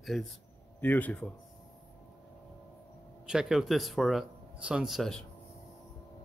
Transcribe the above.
It's beautiful. Check out this for a sunset.